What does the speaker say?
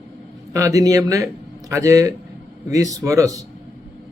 આ અધિનિયમને આજે 20 વર્ષ.